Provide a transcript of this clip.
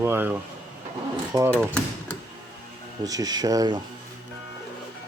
Фару, вычищаю.